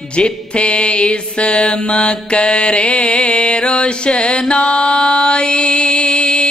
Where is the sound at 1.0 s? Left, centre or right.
Left.